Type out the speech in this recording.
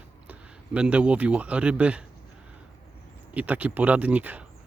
Będę łowił ryby i taki poradnik.